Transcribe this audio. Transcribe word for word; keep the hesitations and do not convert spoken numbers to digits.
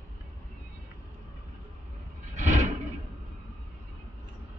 (no speech)